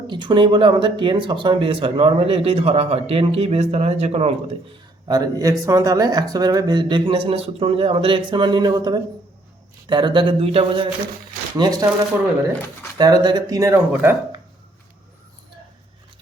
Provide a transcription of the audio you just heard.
কিছু নেই বলে আমাদের 10 সবসময় বেস হয়, নর্মালি এটাই ধরা হয়, 10কেই বেস ধরা হয় যে কোনো অঙ্কতে। আর এক্স সমান তাহলে 100 বেরোবে। ডেফিনেশনের সূত্র অনুযায়ী আমাদের এক্সের মান নির্ণয় করতে হবে। 13 দাগে 2টা বোঝা গেছে। নেক্সট আমরা করবো এবারে 13 দাগে 3-এর অঙ্কটা।